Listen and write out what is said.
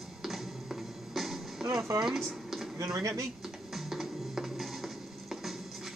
Hello, phones. You gonna ring at me?